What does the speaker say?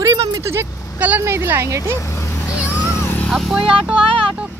पूरी मम्मी तुझे कलर नहीं दिलाएंगे, ठीक? अब कोई ऑटो आए, ऑटो।